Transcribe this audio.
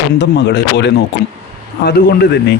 സ്വന്തം മകളെ പോലെ നോക്കും. അതുകൊണ്ട് തന്നെ.